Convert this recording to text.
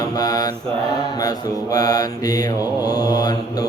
namassāma suvatthi hotu.